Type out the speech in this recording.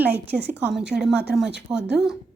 Like చేసి comment చేయడం మాత్రం మర్చిపోవద్దు.